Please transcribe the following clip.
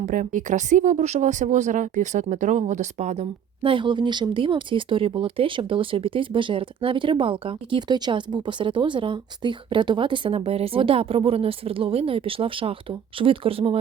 І красиво обрушувалася в озеро півсотметровим водоспадом. Найголовнішим дивом в цій історії було те, що вдалося обійтись без жертв. Навіть рибалка, який в той час був посеред озера, встиг врятуватися на березі. Вода, пробуреною свердловиною, пішла в шахту. Швидко розмиваючи.